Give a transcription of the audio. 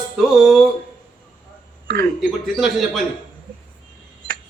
ఇప్పుడు తిథి నక్షత్రం చెప్పండి.